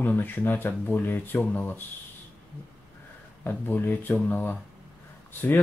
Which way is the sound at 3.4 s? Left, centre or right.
Left.